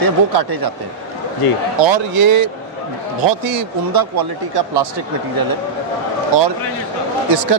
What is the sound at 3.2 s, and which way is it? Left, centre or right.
Speech, right.